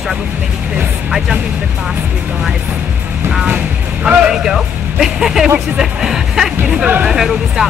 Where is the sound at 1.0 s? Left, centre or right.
Centre.